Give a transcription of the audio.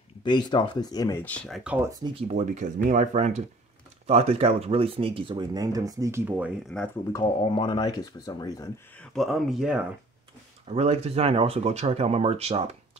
Based off this image. I call it Sneaky Boy because me and my friend thought this guy looked really sneaky, so we named him Sneaky Boy, and that's what we call all Mononykus for some reason. But yeah, I really like the design. I also go check out my merch shop.